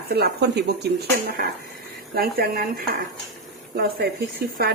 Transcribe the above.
สำหรับคนที่บ่กินเค็มนะคะ หลังจากนั้นค่ะ เราใส่พริกชี้ฟ้า